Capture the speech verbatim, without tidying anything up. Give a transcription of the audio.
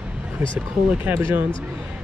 Chrysocolla cabochons.